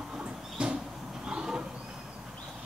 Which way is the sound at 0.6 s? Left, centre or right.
Centre.